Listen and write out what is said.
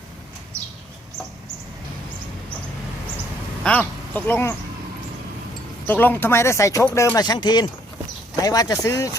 เอาตกลงทำไมได้ใส่โช้คเดิมล่ะช่างทีน ไหนว่าจะซื้อ